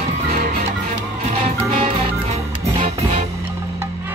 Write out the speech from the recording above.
(no speech)